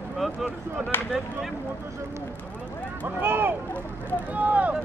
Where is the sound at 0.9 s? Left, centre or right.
Left.